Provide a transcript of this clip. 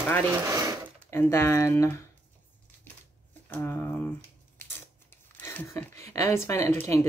body. And then I always find it entertaining to